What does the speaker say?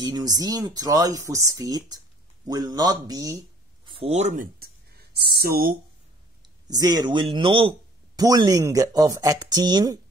Adenosine triphosphate will not be formed. So there will no pulling of actin.